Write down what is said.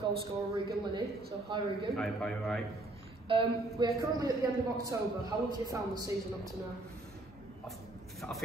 Goal scorer Regan Linney. So hi Regan. Hi, you alright? We are currently at the end of October. How have you found the season up to now? I